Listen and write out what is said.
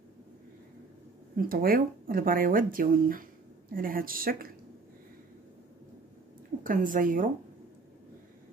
نطويو البريوات ديالنا على هذا الشكل وكنزيرو.